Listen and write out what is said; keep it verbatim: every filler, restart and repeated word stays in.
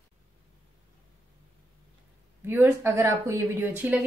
Viewers, अगर आपको ये वीडियो अच्छी लगे।